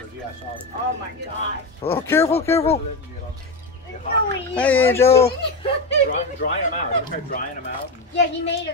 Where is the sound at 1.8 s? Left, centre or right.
Centre.